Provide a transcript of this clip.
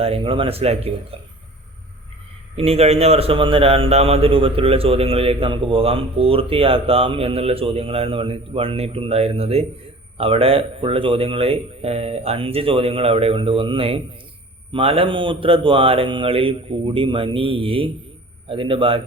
കാര്യങ്ങൾ മനസ്സിലാക്കി വെക്കുക. ഇനി കഴിഞ്ഞ വർഷം വന്ന രണ്ടാമത് രൂപത്തിലുള്ള ചോദ്യങ്ങളിലേക്ക് നമുക്ക് പോകാം. പൂർത്തിയാക്കാം എന്നുള്ള ചോദ്യങ്ങളായിരുന്നു വന്നിട്ടുണ്ടായിരുന്നത്. അവിടെ ഉള്ള ചോദ്യങ്ങൾ 5 ചോദ്യങ്ങൾ അവിടെ ഉണ്ട്. ഒന്ന്, മലമൂത്രദ്വാരങ്ങളിൽ കൂടി മനിയി, അതിൻ്റെ ബാക്കി.